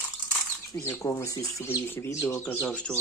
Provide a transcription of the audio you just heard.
В якомусь із своїх відео казав, що